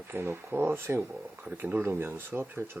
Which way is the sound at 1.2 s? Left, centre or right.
Right.